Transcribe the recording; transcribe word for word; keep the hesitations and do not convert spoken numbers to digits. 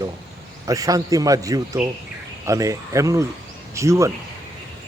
અશાંતિમાં જીવતો અને એમનું જીવન.